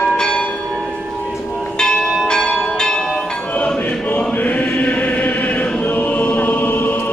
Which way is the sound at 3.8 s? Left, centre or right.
Left.